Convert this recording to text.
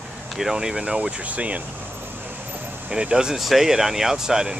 You don't even know what you're seeing. And it doesn't say it on the outside.